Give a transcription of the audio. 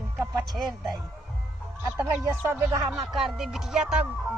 का पछेर दई। आ त भैया सब गहमा कर दी बिटिया त।